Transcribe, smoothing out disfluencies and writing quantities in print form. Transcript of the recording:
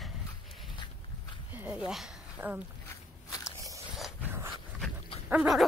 Yeah, I'm not.